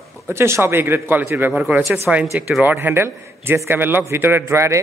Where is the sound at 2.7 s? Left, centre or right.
Right.